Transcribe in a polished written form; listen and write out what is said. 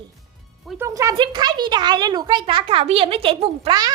อุ้ยตรง30ไข่ไม่ได้เลยลูกไข่ปลาขาเวียไม่ใจปุ่งปลา